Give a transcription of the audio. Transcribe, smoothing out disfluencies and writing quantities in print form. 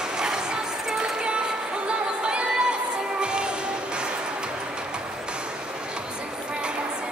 'Cause I've still got a lot of fight left in me. Losing friends.